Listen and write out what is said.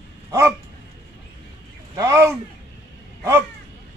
Up, down, up.